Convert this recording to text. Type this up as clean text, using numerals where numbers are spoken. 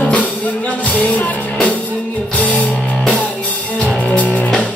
Minha gente, minha vem,